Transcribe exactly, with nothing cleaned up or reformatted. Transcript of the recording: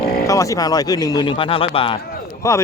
คำว่าสิบห้าร้อยคือหนึ่งหมื่นหนึ่งพันห้าร้อยบาทพ่อไป